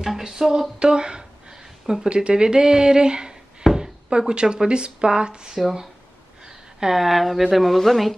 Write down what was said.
Anche sotto, come potete vedere. Poi qui c'è un po' di spazio, vedremo cosa metto.